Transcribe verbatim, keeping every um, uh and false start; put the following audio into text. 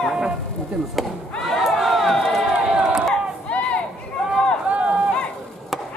にてんの差。